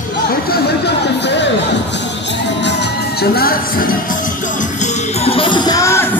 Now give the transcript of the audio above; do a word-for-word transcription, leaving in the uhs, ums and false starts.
Welcome, welcome, Temple. Relax. Relax.